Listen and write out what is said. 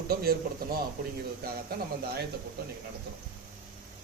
கூட்டம் ஏற்படுத்தணும் அப்படிங்கிறதுக்காகத்தான் நம்ம இந்த ஆயத்த கூட்டம் இன்னைக்கு நடத்துகிறோம்.